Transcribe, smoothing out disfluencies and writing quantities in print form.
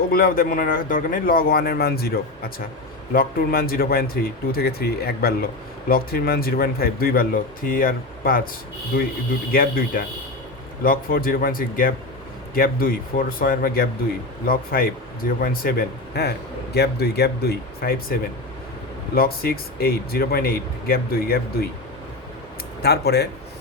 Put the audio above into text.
ওগুলো আমাদের মনে রাখার দরকার নেই। লগ ওয়ানের মান 0। আচ্ছা, লগ টুর মান 0.3, 2 থেকে 3 এক বাড়লো। লগ থ্রির মান 0.5, দুই বাড়লো। থ্রি আর পাঁচ দুই, গ্যাপ দুইটা। Log 4 0.6, gap দুই, ফোর ছয়ের বা গ্যাপ দুই। লগ 5 0.7, হ্যাঁ, গ্যাপ দুই, গ্যাপ দুই, 5 7। Log 6 8, 0.8, gap দুই, গ্যাপ দুই। তারপরে।